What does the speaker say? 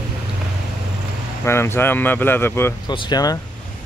Menimcha hamma biladi bu tochkani.